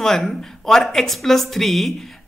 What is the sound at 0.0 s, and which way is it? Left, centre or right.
Speech, centre.